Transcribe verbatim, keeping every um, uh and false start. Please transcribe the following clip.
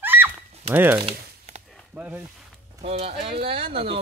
Vaya. Vaya, Hola, Elena, no.